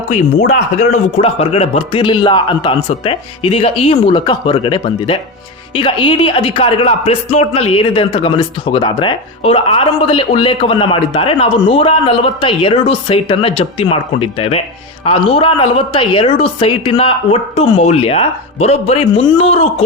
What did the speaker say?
ಈ ಮೂಡ ಹಗರಣವು ಕೂಡ ಹೊರಗಡೆ ಬರ್ತಿರ್ಲಿಲ್ಲ ಅಂತ ಅನ್ಸುತ್ತೆ. ಇದೀಗ ಈ ಮೂಲಕ ಹೊರಗಡೆ ಬಂದಿದೆ. ಈಗ ಇಡಿ ಅಧಿಕಾರಿಗಳ ಪ್ರೆಸ್ ನೋಟ್ನಲ್ಲಿ ಏನಿದೆ ಅಂತ ಗಮನಿಸ್ತಾ ಹೋಗೋದಾದ್ರೆ, ಅವರು ಆರಂಭದಲ್ಲಿ ಉಲ್ಲೇಖವನ್ನ ಮಾಡಿದ್ದಾರೆ, ನಾವು 142 ಸೈಟ್ ಅನ್ನ ಜಪ್ತಿ ಮಾಡಿಕೊಂಡಿದ್ದೇವೆ. ಆ 142 ಸೈಟಿನ ಒಟ್ಟು ಮೌಲ್ಯ ಬರೋಬ್ಬರಿ 300.